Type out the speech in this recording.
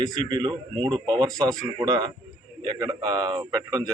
జేసీబీలు, 3 power సాస్ను కూడా ఎక్కడ పెట్టడం.